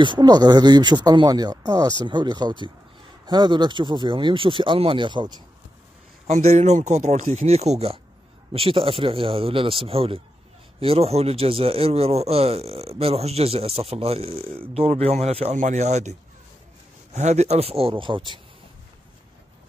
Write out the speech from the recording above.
والله غير هذو يمشوا في ألمانيا. سمحوا لي خوتي، هذو راك تشوفوا فيهم يمشوا في ألمانيا خوتي، هم دايرين لهم ال contrôle technique وكاع، ماشي تاع افريقيا هذو. لا لا سمحوا لي، يروحوا للجزائر ويروح ما يروحوش الجزائر، استغفر الله، يدوروا بهم هنا في ألمانيا عادي. هذه 1000 اورو خوتي.